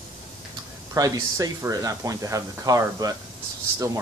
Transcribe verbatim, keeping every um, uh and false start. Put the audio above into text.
Probably be safer at that point to have the car, but it's still more.